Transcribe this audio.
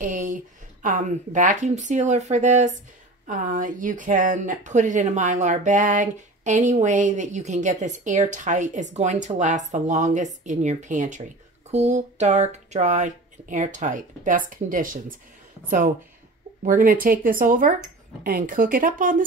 a vacuum sealer for this. You can put it in a Mylar bag. Any way that you can get this airtight is going to last the longest in your pantry. Cool, dark, dry, and airtight. Best conditions. So we're going to take this over and cook it up on the